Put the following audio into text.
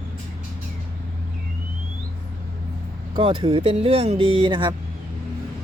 ก็ถือเป็นเรื่องดีนะครับ